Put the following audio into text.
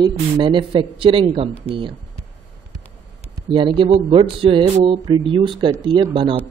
एक manufacturing company है, यानी कि वो गुड्स जो है वो प्रोड्यूस करती है, बनाती।